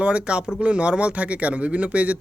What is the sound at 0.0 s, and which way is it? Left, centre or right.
Speech, right.